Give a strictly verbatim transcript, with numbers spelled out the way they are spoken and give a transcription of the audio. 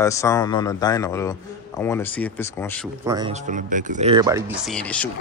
Sound on the dyno though. I wanna see if it's gonna shoot flames from the back, cause everybody be seeing it shoot.